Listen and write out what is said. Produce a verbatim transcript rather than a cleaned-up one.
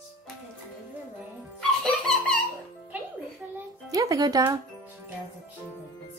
Can you move your legs? Can you move your legs? Yeah, they go down. She does it. She does.